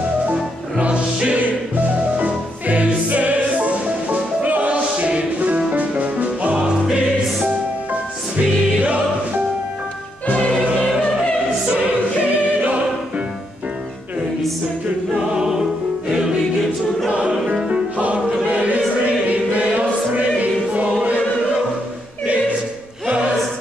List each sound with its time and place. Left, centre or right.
0.7 s music: right
8.4 s music: right
10.3 s music: left
10.7 s music: centre
11.7 s choir: right
15.1 s music: centre
17.1 s music: right
19.0 s choir: right
23.0 s music: right